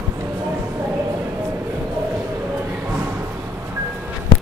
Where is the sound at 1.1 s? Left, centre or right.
Right.